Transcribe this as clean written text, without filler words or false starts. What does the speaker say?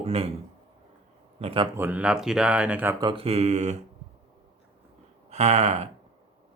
1นะครับผลลัพธ์ที่ได้นะครับก็คือ 5